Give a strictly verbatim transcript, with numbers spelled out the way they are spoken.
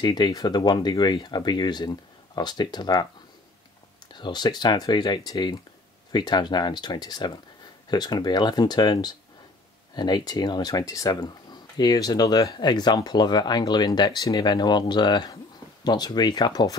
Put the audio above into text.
C D for the one degree I'll be using. I'll stick to that. So six times three is eighteen, three times nine is twenty-seven. So it's gonna be eleven turns and eighteen on a twenty-seven. Here's another example of an angular indexing if anyone's uh, wants a recap or